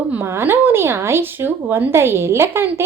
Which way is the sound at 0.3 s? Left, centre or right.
Right.